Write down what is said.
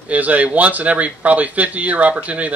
Is a once in every probably 50-year opportunity.